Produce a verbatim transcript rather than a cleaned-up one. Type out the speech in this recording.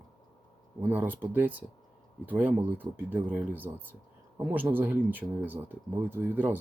Вона розпадеться, і твоя молитва піде в реалізацію. А можна взагалі нічого не в'язати. Молитва відразу.